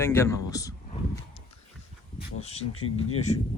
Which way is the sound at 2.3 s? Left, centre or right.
Centre.